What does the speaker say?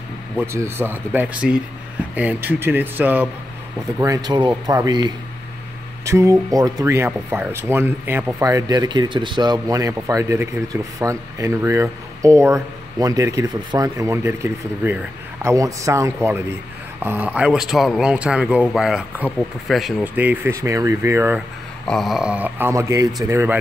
which is the back seat, and two 10-inch sub with a grand total of probably 2 or 3 amplifiers. One amplifier dedicated to the sub, one amplifier dedicated to the front and rear, or one dedicated for the front and one dedicated for the rear. I want sound quality. I was taught a long time ago by a couple professionals, Dave Fishman Rivera, Alma Gates, and everybody.